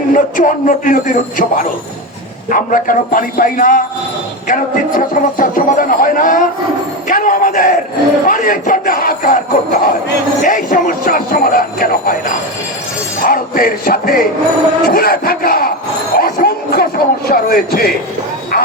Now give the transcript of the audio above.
54টি নদীর উৎস ভারত। আমরা কেন পানি পাই না? কেন তিস্তা সমস্যার সমাধান হয় না? কেন আমাদের পানির জন্য হাহাকার করতে হয়? এই সমস্যার সমাধান কেন হয় না? ভারতের সাথে ঝুলে থাকা অসংখ্য সমস্যা রয়েছে।